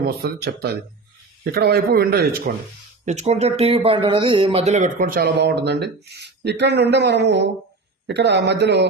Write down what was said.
వస్తుంది చెప్తుంది. ఇక్కడ వైపు విండో ఇచ్చుకోండి. ఇచ్చుకుంటే టీవీ పాయింట్ అనేది మధ్యలో పెట్టుకోండి, చాలా బాగుంటుందండి. ఇక్కడ నుండే మనము ఇక్కడ మధ్యలో.